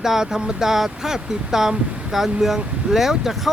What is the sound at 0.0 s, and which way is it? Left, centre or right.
Speech, centre.